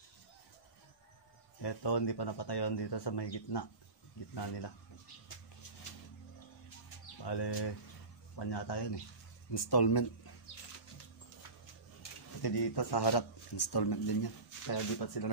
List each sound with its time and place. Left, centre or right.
1.6 s a man's voice: left
7.2 s a man's voice: left
12.4 s a man's voice: left